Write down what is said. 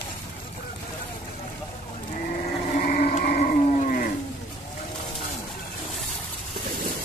(no speech)